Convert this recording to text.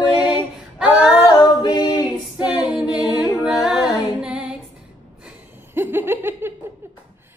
I'll be standing right next.